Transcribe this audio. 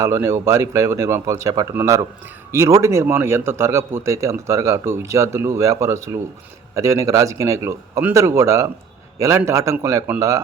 ఓ భారీ ఫ్లైఓవర్ నిర్మాణ పనులు చేపట్టనున్నారు. ఈ రోడ్డు నిర్మాణం ఎంత త్వరగా పూర్తయితే అంత త్వరగా అటు విద్యార్థులు, వ్యాపారస్తులు, అదేవిధంగా రాజకీయ నాయకులు అందరూ కూడా ఎలాంటి ఆటంకం లేకుండా.